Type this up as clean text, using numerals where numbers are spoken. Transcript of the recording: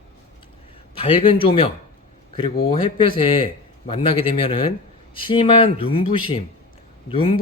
밝은 조명 그리고 햇볕에 만나게 되면은 심한 눈부심.